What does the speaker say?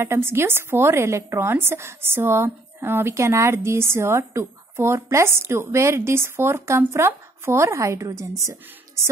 Atoms gives 4 electrons. So we can add these 2. 4 plus 2. Where this 4 come from? 4 hydrogens.